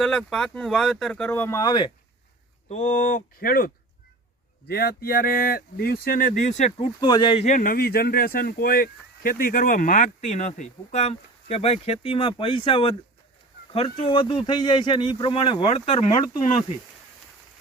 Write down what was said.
અલગ પાકનું વાવેતર કરવામાં આવે તો ખેડૂત જે અત્યારે દિવસે ને દિવસે તૂટતો જાય છે. નવી જનરેશન કોઈ ખેતી કરવા માગતી નથી. શું કામ કે ભાઈ ખેતીમાં પૈસા ખર્ચો વધુ થઈ જાય છે ને એ પ્રમાણે વળતર મળતું નથી.